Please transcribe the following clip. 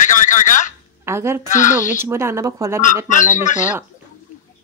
Agar free no ong·genchimode angnaba kolani on·et malaniko.